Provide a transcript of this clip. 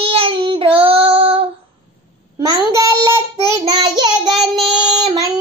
அன்றோ. மங்களத்து நாயகனே.